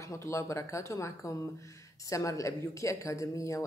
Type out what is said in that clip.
ورحمة الله وبركاته. معكم سمر الأبيوكي، أكاديمية.